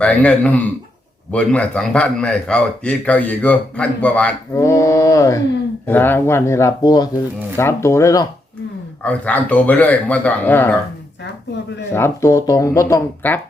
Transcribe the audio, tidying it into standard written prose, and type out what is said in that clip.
ไปเงินน้ำบนมา2,000ไม่เขาติดเขาอีกก็1,000 กว่าบาท โอ้ยนะวันนี้ละปูสามตัวเลยเนาะ เอาสามตัวไปเลยไม่ต้องหรอก สามตัวไปเลย สามตัวตรงบ่ต้องกลับ